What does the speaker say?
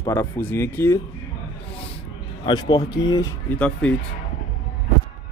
Parafusinho aqui, as porquinhas e tá feito.